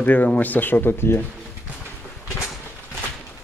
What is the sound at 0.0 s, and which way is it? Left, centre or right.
Speech, left.